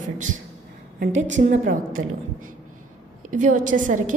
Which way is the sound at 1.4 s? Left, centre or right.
Right.